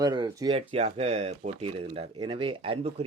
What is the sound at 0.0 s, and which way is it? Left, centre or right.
Speech, centre.